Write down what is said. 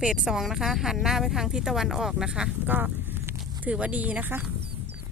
ฟส2นะคะ หันหน้าไปทางทิศตะวันออกนะคะ ก็ ถือว่าดีนะคะ